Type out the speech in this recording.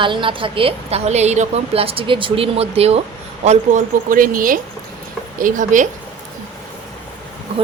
না থাকে তাহলে এই রকম প্লাস্টিকের ঝুড়ির মধ্যেও অল্প অল্প করে নিয়ে এইভাবে।